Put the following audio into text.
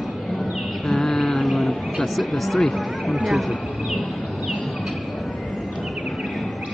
And I'm going to, that's it, that's three. 1, 2, 3.